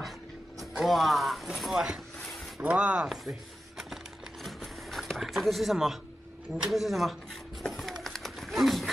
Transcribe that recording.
哇哇哇塞！啊，这个是什么？你这个是什么？你。